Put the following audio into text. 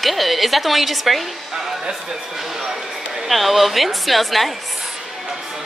Good. Is that the one you just sprayed? That's Vince Camuto I just sprayed. Oh, well, Vince smells nice.